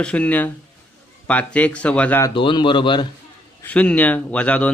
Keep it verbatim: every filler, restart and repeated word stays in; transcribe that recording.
शून्य, पाच एक्स वजा दोन बरोबर शून्य, वजा दोन.